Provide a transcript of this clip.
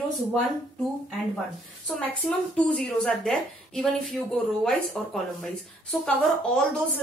1, 2 and 1. So maximum 2 zeros are there, even if you go row wise or column wise. So cover all those.